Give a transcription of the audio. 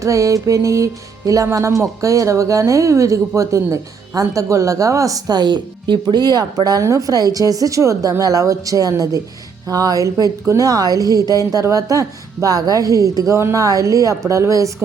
Dry అయిపోయినాయి. ఇలా మనం ముక్క ఇరవగానే విరిగిపోతుంది, అంత గుల్లగా వస్తాయి. ఇప్పుడు ఈ అప్పడాలను ఫ్రై చేసి చూద్దాం ఎలా వచ్చాయి అన్నది. ఆయిల్ పెట్టుకుని ఆయిల్ హీట్ అయిన తర్వాత బాగా హీట్గా ఉన్న ఆయిల్ ఈ అప్పడాలు వేసుకుని.